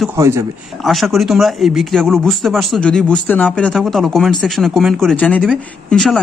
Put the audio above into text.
হয়ে যাবে। আশা করি তোমরা এই বিক্রিয়াগুলো বুঝতে পারছো। যদি বুঝতে না পেরে থাকো তাহলে কমেন্ট সেকশনে কমেন্ট করে জানিয়ে দিবে, ইনশাল্লাহ।